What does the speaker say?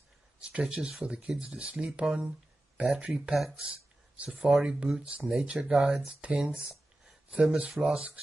stretchers for the kids to sleep on, battery packs, safari boots, nature guides, tents, thermos flasks,